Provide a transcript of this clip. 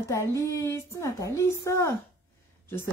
Nathalie, c'est Nathalie, ça? Je sais.